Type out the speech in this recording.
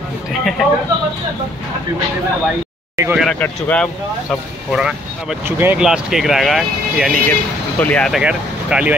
Cake वगैरह cut चुका है, अब सब हो रहा है। अब बच चुके हैं, एक लास्ट केक रह गया है, यानी कि तो लिया था खैर काली।